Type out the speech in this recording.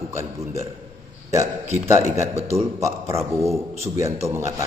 Bukan blunder. Ya, kita ingat betul Pak Prabowo Subianto mengatakan.